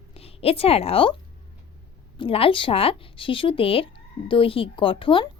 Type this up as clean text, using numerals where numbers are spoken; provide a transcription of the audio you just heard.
এছাড়াও লাল শাক শিশুদের দৈহিক গঠন।